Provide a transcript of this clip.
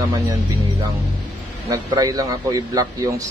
Naman yan binilang. Nag-try lang ako i-block yung